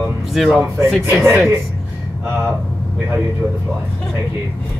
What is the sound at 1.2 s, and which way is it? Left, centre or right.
Speech, right.